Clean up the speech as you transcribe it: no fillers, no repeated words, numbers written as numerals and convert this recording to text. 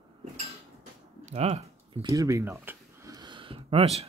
Ah, computer being knocked. Right.